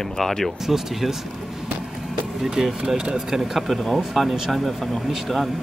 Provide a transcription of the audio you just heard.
Im Radio. Was lustig ist, seht ihr vielleicht, da ist keine Kappe drauf. An den Scheinwerfern noch nicht dran.